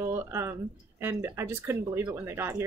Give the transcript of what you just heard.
And I just couldn't believe it when they got here.